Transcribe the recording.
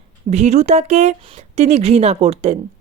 ভীরুতাকে তিনি ঘৃণা করতেন।